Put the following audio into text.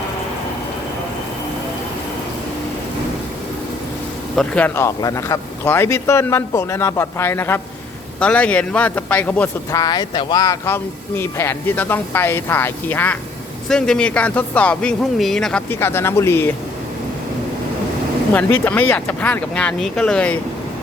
รถเคลื่อนออกแล้วนะครับ ขอให้พี่เติ้ลมันโป่งแน่นอนปลอดภัยนะครับ ตอนแรกเห็นว่าจะไปขบวนสุดท้าย แต่ว่าเขามีแผนที่จะต้องไปถ่ายคีฮะ ซึ่งจะมีการทดสอบวิ่งพรุ่งนี้นะครับ ที่กาญจนบุรี เหมือนพี่จะไม่อยากจะพลาดกับงานนี้ก็เลย